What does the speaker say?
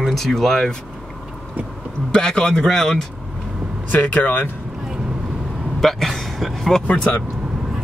Coming to you live back on the ground. Say hey, Caroline. Hi. Back one more time.